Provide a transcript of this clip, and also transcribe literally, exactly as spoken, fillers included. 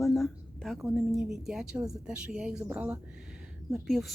Так вони мені віддячили за те, що я їх забрала на пів.